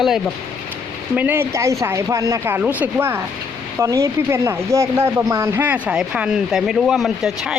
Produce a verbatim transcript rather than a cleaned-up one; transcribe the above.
ก็เลยแบบ ไม่แน่ใจสายพันธุ์นะคะ รู้สึกว่าตอนนี้พี่เพนน่ะแยกได้ประมาณห้าสายพันธุ์ แต่ไม่รู้ว่ามันจะใช่